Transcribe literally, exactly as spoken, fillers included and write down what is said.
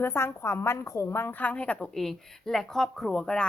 พื่อสร้างความมั่นคงมั่งคั่งให้กับตัวเอง และครอบครัวก็ได้